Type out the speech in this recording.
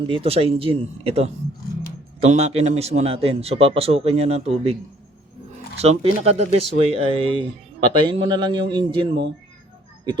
Dito sa engine, ito. Itong makina mismo natin. So papasukin niya ng tubig. So ang pinaka the best way ay patayin mo na lang yung engine mo.